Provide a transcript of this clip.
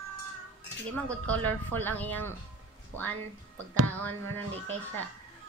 Di man good colorful ang iyang kuan pagkaon man, di kay siya.